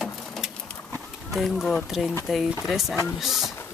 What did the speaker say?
Tengo 33 años.